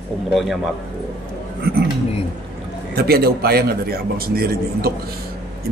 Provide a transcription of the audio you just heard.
Umrohnya makbul. Tapi ada upaya nggak dari abang sendiri nih untuk